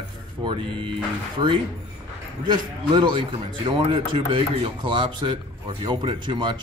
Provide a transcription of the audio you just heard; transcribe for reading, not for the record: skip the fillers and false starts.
43. Just little increments. You don't want to do it too big or you'll collapse it, or if you open it too much,